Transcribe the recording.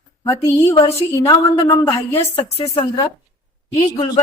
ಮತ್ತೆ ಈ ವರ್ಷ ಇನ್ನ ಒಂದು ನಮ್ದು ಹೈಯೆಸ್ಟ್ ಸಕ್ಸಸ್ ಅಂದ್ರ ಈ ಗುಲ್ಬರ್ಗ.